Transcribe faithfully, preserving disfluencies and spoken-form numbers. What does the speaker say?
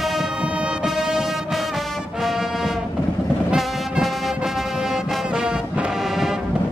(no speech)